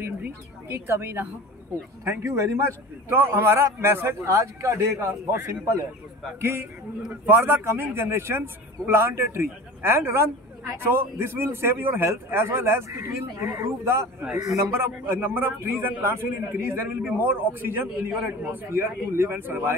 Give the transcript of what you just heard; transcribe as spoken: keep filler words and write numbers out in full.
Greenery की कमी ना हो। Thank you very much. तो हमारा मैसेज आज का डे का बहुत सिंपल है कि for the coming generations, plant a tree and run. So this will save your health as well as it will improve the number of uh, number of trees and plants will increase. There will be more oxygen in your atmosphere to live and survive.